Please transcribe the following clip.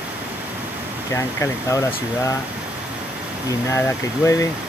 Que han calentado la ciudad y nada que llueve.